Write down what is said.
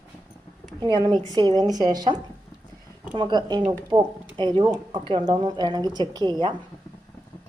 ഇനി ഒന്ന് മിക്സ് ചെയ്തതിന് ശേഷം നമുക്ക് ഇതിന് ഉപ്പും എരിവും ഒക്കെ ഉണ്ടോയെന്ന് വേണമെങ്കിൽ ചെക്ക് ചെയ്യാം.